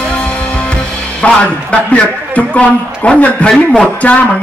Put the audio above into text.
Và đặc biệt chúng con có nhận thấy một cha mà.